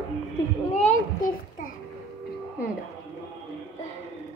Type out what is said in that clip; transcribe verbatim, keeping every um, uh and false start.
నేను తీస్తా.